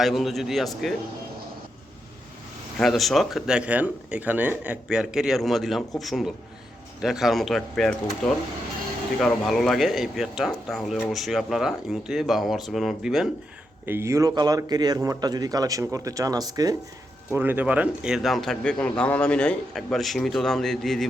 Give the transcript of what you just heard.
ভাই বন্ধু যদি আজকে, হ্যাঁ দর্শক দেখেন এখানে এক পেয়ার কেরিয়ার হুমা দিলাম, খুব সুন্দর দেখার মতো এক পেয়ার কবুতর। যদি কারো ভালো লাগে এই পেয়ারটা তাহলে অবশ্যই আপনারা ইমুতে বা হোয়াটসঅ্যাপে নক দিবেন। এই yellow colour career হুমারটা যদি কালেকশন করতে চান আজকে করে নিতে পারেন। এর দাম থাকবে কোনো দামাদামি নাই, একবারে সীমিত দাম দিয়ে দিয়ে দিব।